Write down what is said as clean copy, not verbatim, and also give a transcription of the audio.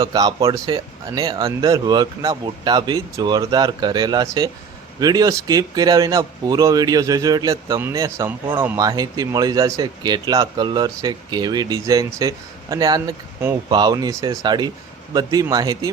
કાપડ છે અને અંદર વર્કના બુટ્ટા બી જોરદાર કરેલા છે. વિડીયો સ્કીપ કર્યા વિના પૂરો વિડીયો જોજો એટલે તમને સંપૂર્ણ માહિતી મળી જશે, કેટલા કલર છે, કેવી ડિઝાઇન છે અને આને હું ભાવની છે સાડી, બધી માહિતી.